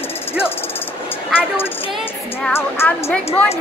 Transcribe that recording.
Look, I don't dance now. I make money.